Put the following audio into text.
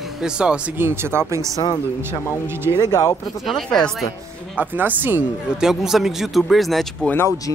Pessoal, é o seguinte, eu tava pensando em chamar um DJ legal pra tocar na festa. É. Afinal, sim, eu tenho alguns amigos youtubers, né? Tipo, Enaldinho.